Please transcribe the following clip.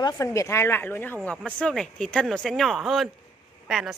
Các bác phân biệt hai loại luôn nhá, hồng ngọc mắt xước này thì thân nó sẽ nhỏ hơn và nó.